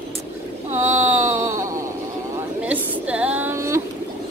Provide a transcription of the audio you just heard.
Oh, I miss them.